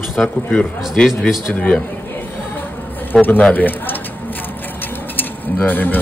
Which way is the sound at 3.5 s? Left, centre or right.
Left.